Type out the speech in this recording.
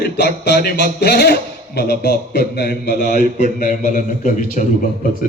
टाकता आणि म्हणता, मला बाप पण नाही, मला आई पण नाही, मला नका विचारू बापाचं.